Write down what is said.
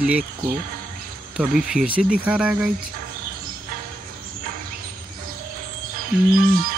Lake को। तो अभी फिर से दिखा रहा है गाइज।